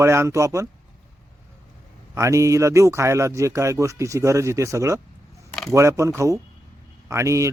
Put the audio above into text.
गोळ्या आणतो आपण आणि हिला देऊ खायला, जे काय गोष्टीची गरज आहे ते सगळं. गोळ्या पण खाऊ आणि.